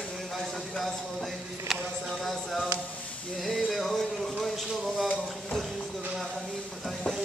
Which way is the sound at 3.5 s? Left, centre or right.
Centre.